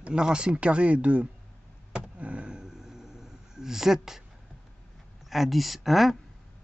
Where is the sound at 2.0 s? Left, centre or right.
Right; by 4.2 s centre.